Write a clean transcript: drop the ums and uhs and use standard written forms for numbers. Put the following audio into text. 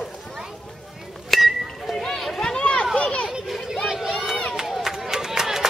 Run it out, Keegan!